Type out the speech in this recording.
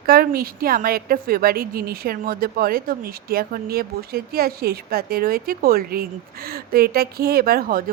কারণ মিষ্টি আমার একটা ফেভারিট জিনিসের মধ্যে পড়ে। তো মিষ্টি এখন নিয়ে বসেছি, আর শেষ পাতে রয়েছে কোল্ড ড্রিঙ্কস। তো এটা খেয়ে এবার হজম।